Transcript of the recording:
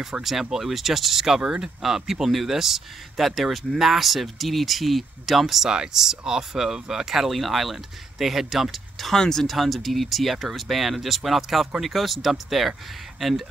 For example, it was just discovered, people knew this, that there was massive DDT dump sites off of Catalina Island. They had dumped tons and tons of DDT after it was banned and just went off the California coast and dumped it there. And